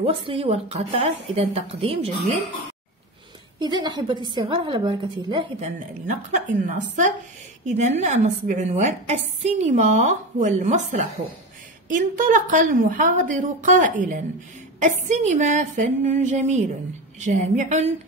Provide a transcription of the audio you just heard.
الوصل والقطع. إذا تقديم جميل. إذا أحبتي الصغار، على بركة الله، إذا لنقرأ النص. إذا النص بعنوان السينما والمسرح. انطلق المحاضر قائلا: السينما فن جميل جامع.